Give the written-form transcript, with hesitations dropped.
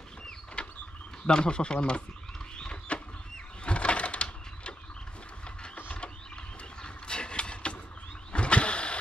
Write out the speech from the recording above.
দাঁড়া, সব সব সব মারছি।